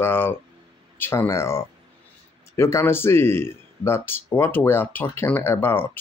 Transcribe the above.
Channel. You can see that what we are talking about.